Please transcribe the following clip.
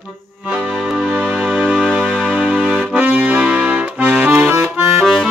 (no speech)